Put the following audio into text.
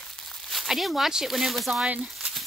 I didn't watch it when it was on.